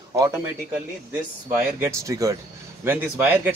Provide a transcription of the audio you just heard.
Automatically this wire gets triggered. When this wire gets